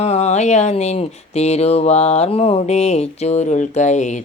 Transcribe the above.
നിൻ തിരുവാർമുടി ചുരുൾ കൈ.